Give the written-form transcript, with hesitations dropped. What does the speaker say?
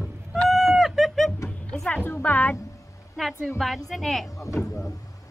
Is that too bad? Not too bad, isn't it? Not too bad.